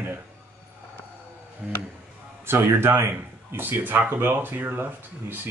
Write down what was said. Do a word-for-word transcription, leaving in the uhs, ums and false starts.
Yeah. Mm. So you're dying. You see a Taco Bell to your left, and you see.